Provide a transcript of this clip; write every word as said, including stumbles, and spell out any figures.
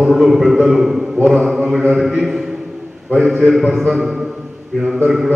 పౌరులు పెద్దలు బోర హనుమల్ల గారికి, వైస్ చైర్పర్సన్ మీ అందరు కూడా.